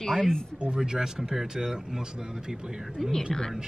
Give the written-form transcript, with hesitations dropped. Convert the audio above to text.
I'm overdressed compared to most of the other people here. Most people are in